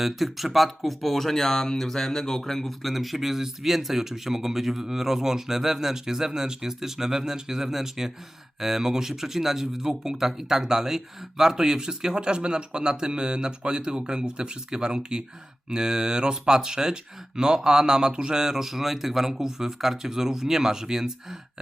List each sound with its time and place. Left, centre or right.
0.0 s speech: centre